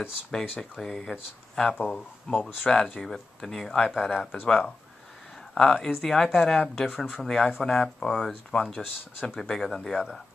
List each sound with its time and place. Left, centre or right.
0.3 s speech: centre
1.9 s speech: centre